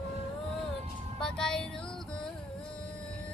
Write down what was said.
Bak ayrıldık.